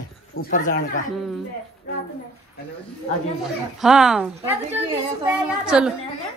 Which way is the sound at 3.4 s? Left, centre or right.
Centre.